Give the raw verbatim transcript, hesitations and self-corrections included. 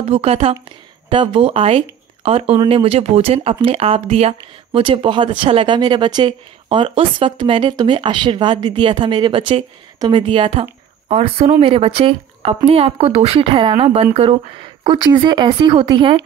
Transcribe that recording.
भूखा था, तब वो आए और उन्होंने मुझे भोजन अपने आप दिया। मुझे बहुत अच्छा लगा मेरे बच्चे, और उस वक्त मैंने तुम्हें आशीर्वाद भी दिया था मेरे बच्चे, तुम्हें दिया था। और सुनो मेरे बच्चे, अपने आप को दोषी ठहराना बंद करो। कुछ चीज़ें ऐसी होती हैं।